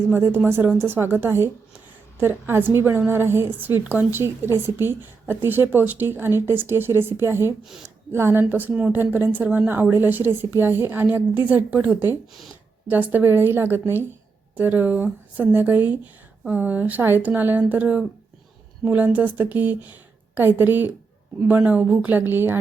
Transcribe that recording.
मध्ये तुम्हा सर्वांचं स्वागत आहे. तर आज मी बनवणार आहे स्वीटकॉर्नची रेसिपी. अतिशय पौष्टिक आणि टेस्टी अशी रेसिपी आहे. लहानांपासून मोठ्यांपर्यंत सर्वांना आवडेल अशी रेसिपी आहे आणि अगदी झटपट होते, जास्त वेळही लागत नाही. तर संध्याकाळी शाळेतून आल्यानंतर मुलांचं असतं की काहीतरी बनव, भूक लागली.